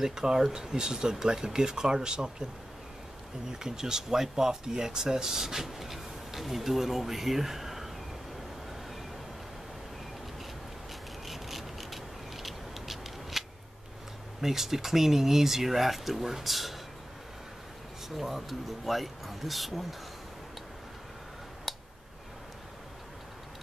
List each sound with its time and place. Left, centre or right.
0.0 s speech: centre
3.5 s speech: centre
11.2 s vehicle: centre
14.4 s speech: centre
18.1 s speech: centre
21.7 s a sound: centre